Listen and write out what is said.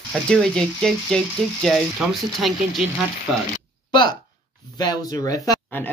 I do do do do do do. Thomas the Tank Engine had fun. But Velza River and